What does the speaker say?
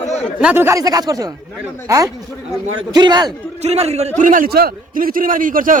না, তুমি কার ইচ্ছা কাজ করছো? হ্যাঁ, চুরি মাল বিক্রি করছো, চুরি মাল দিচ্ছ তুমি কি? চুরি মাল বিক্রি করছো?